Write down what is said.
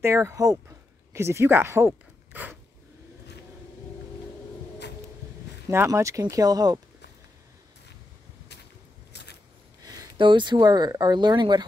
Their hope. Because if you got hope, not much can kill hope. Those who are learning what